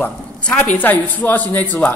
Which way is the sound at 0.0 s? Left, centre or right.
Centre.